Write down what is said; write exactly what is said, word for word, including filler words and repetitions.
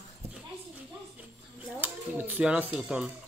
מצוין הסרטון.